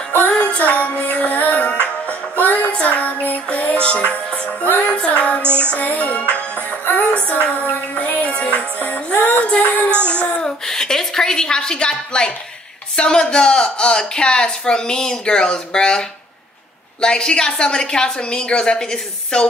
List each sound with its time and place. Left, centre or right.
0.5 s music: left
5.4 s music: right
5.7 s music: left
10.0 s child singing: left
10.7 s a sound: centre
12.9 s speech: centre